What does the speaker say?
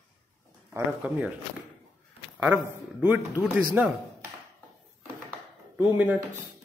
Arav, come here. Arav, do this now. 2 minutes.